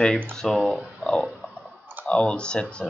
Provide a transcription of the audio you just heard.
Shape, so I will set.